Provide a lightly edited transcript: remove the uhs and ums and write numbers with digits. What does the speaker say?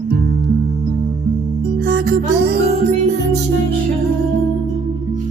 I could build a mansion.